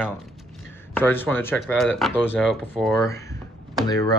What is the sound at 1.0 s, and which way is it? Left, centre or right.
Speech, centre.